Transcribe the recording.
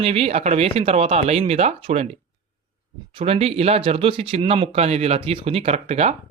అనేవి అక్కడ వేసిన తర్వాత ఆ లైన్ మీద చూడండి ఇలా జర్దోసి చిన్న ముక్క అనేది ఇలా తీసుకుని కరెక్ట్గా.